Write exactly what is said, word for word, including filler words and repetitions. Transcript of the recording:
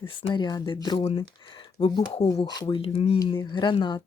Снаряди, дрони, вибухову хвилю, міни, гранати.